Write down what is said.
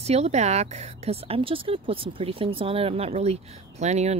Seal the back because I'm just going to put some pretty things on it. I'm not really planning on